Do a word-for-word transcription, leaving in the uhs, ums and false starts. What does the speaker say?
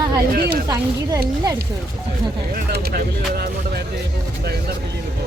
ഹൽദിയും സംഗീതം എല്ലാം അടിച്ചു പൊളിച്ചു. എങ്ങനെയുണ്ടാവും ഫാമിലി ഒരാളോട് മാരേജ് ചെയ്യുമ്പോൾ? എന്താണ് ഫീൽ ചെയ്യുന്നത്?